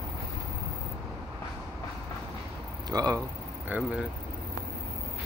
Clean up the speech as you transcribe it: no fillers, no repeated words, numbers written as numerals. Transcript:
Uh-oh. Wait a minute.